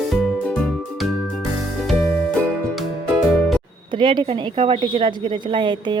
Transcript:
तर या ठिकाणी एका वाटीचे राजगिऱ्याचे लाह्या आहेत ते.